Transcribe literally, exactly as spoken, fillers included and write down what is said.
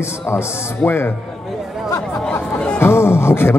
I swear. Oh, okay.